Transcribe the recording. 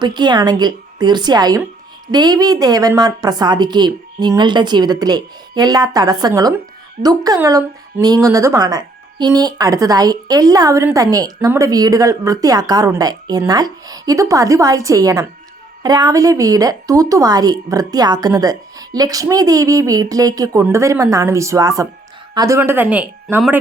സമർപ്പിക്കുകയാണെങ്കിൽ തീർച്ചയായും ദേവീ ദേവന്മാർ പ്രസാദിക്കുകയും നിങ്ങളുടെ ജീവിതത്തിലെ എല്ലാ തടസ്സങ്ങളും ദുഃഖങ്ങളും നീങ്ങുന്നതുമാണ്. ഇനി അടുത്തതായി എല്ലാവരും തന്നെ നമ്മുടെ വീടുകൾ വൃത്തിയാക്കാറുണ്ട്. എന്നാൽ ഇത് പതിവായി ചെയ്യണം. രാവിലെ വീട് തൂത്തുവാരി വൃത്തിയാക്കുന്നത് ലക്ഷ്മി ദേവിയെ വീട്ടിലേക്ക് കൊണ്ടുവരുമെന്നാണ് വിശ്വാസം. അതുകൊണ്ട് തന്നെ നമ്മുടെ